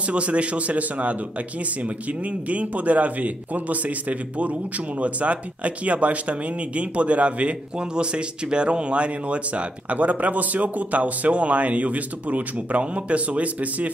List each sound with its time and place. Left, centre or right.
0.1 s speech: right
2.5 s speech: right